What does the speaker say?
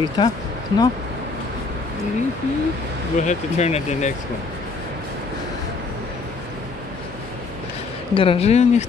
Да? No? We'll have to turn at the next one. Гаражи у них.